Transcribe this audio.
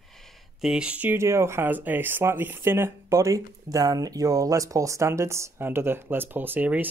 The Studio has a slightly thinner body than your Les Paul standards and other Les Paul series.